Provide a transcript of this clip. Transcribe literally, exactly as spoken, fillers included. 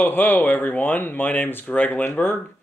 Ho, ho, everyone. My name is Greg Lindberg.